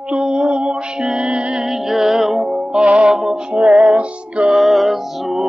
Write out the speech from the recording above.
Tu și eu am fost căzuți.